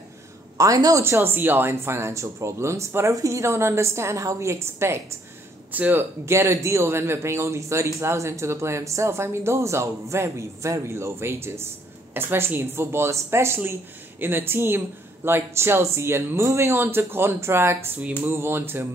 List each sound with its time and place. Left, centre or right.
0.6 s a woman's voice: right
1.0 s a man's voice: right
5.7 s speech: right
6.2 s a man's voice: right